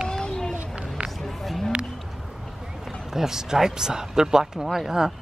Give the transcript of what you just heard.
They have stripes up. They're black and white, huh?